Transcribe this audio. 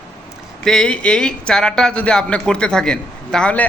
তো এই চারাটা যদি আপনি করতে থাকেন তাহলে।